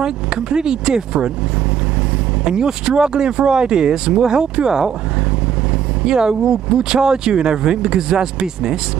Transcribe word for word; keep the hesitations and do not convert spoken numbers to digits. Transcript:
Completely different and you're struggling for ideas, and we'll help you out. You know, we'll, we'll charge you and everything because that's business.